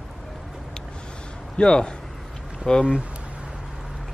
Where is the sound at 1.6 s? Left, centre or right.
Left.